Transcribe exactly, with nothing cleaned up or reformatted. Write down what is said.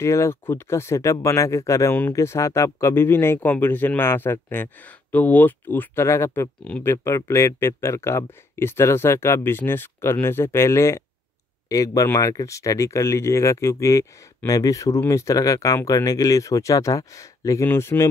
खुद का सेटअप बना के कर रहे हैं, उनके साथ आप कभी भी नहीं कंपटीशन में आ सकते हैं। तो वो उस तरह का paper plate, paper cup, इस तरह से का बिजनेस करने से पहले एक बार मार्केट स्टडी कर लीजिएगा, क्योंकि मैं भी शुरू में इस तरह का काम करने के लिए सोचा था, लेकिन उसमें।